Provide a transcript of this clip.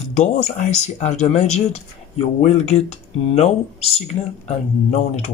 Those IC are damaged, you will get no signal and no network.